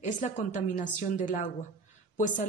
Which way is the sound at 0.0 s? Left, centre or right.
Left.